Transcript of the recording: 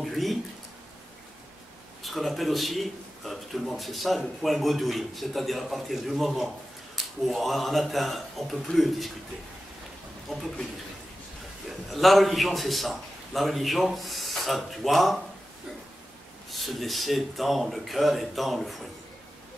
Conduit ce qu'on appelle aussi, tout le monde sait ça, le point Godwin, c'est-à-dire à partir du moment où on atteint, on ne peut plus discuter. On ne peut plus discuter. La religion, c'est ça. La religion, ça doit se laisser dans le cœur et dans le foyer.